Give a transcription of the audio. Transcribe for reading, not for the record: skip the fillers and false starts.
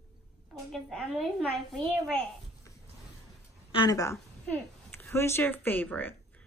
Because Emily's my favorite. Annabelle, who's your favorite?